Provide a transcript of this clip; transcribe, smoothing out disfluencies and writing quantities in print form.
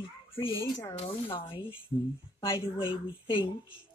Create our own life by the way we think.